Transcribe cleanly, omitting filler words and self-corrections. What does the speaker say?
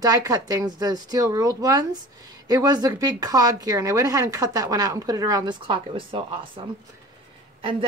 Die cut things, the steel ruled ones. It was the big cog gear, and I went ahead and cut that one out and put it around this clock. It was so awesome. And